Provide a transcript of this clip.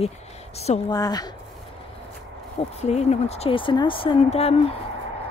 So hopefully no one's chasing us, and.